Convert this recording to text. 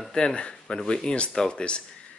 And then when we install this